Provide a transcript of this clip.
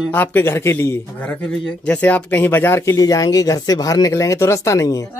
आपके घर के लिए? घर के लिए। जैसे आप कहीं बाजार के लिए जाएंगे, घर से बाहर निकलेंगे तो रास्ता नहीं है।